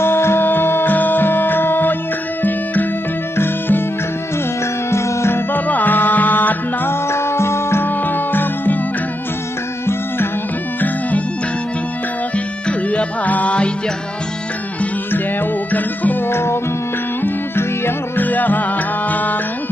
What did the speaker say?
ย ตลาดน้ำ เรือพายจำแจวกันคม เสียงเรือหาง